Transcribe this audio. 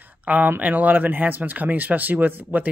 And a lot of enhancements coming, especially with what they